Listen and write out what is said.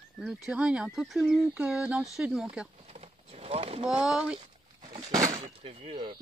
Le terrain est un peu plus mou que dans le sud, mon cœur. Tu crois? Bah oui. Parce que j'ai prévu.